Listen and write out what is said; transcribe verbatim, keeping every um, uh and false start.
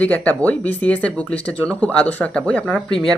একটা বই, বিসিএস এর বুক লিস্টের জন্য খুব আদর্শ একটা বই, আপনারা প্রিমিয়ার।